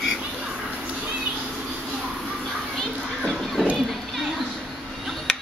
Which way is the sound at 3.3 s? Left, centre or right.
Centre.